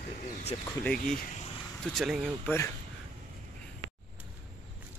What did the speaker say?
जब खुलेगी तो चलेंगे ऊपर।